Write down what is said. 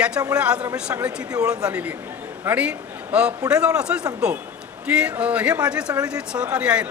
याच्यामुळे आज रमेश सांगळेची ती ओळख झालेली आहे. आणि पुढे जाऊन असंच सांगतो की हे माझे सगळे जे सहकारी आहेत.